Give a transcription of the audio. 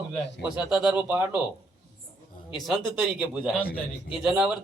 પણ સત્તાધારમાં પાડો એ સંત તરીકે પૂજાય, એ જનાવર.